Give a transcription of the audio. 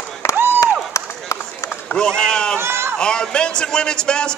We'll have our men's and women's basketball.